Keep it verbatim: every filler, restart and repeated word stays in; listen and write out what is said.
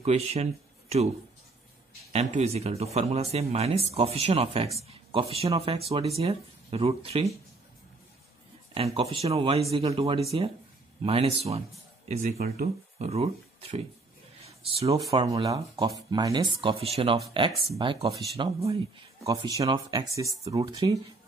Equation two, m two is equal to formula same, minus coefficient of x. Coefficient of x, what is here? Root three, and coefficient of y is equal to what is here? Minus one is equal to root three. Slope formula, coef minus coefficient of x by coefficient of y. Coefficient of x is root three.